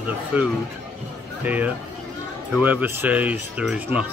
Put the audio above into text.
The food here, whoever says there is